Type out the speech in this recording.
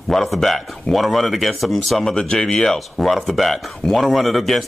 Right off the bat. Want to run it against some of the JBLs right off the bat. Want to run it against